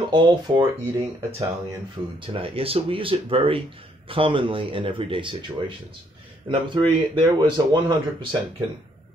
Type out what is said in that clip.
All for eating Italian food tonight. Yeah, so we use it very commonly in everyday situations. And number three, there was a 100%